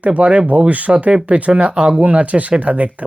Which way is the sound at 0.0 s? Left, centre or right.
Right.